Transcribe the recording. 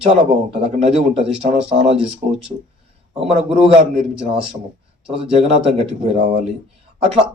చాలా బాగుంటుంది. అక్కడ నది ఉంటుంది, స్నానాలు చేసుకోవచ్చు. మన గురువు గారు నిర్మించిన ఆశ్రమం. తర్వాత జగన్నాథం గట్టికి పోయి రావాలి. అట్లా.